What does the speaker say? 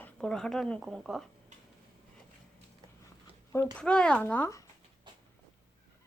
뭘 하라는 건가? 뭘 풀어야 하나?